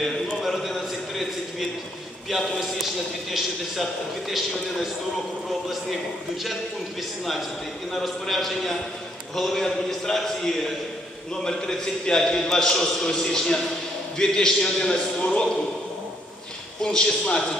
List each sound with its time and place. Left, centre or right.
0.4 s a sound: centre
2.2 s a man's voice: centre
7.9 s a man's voice: centre
16.9 s a man's voice: centre